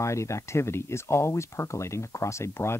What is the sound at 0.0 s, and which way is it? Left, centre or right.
Speech, left.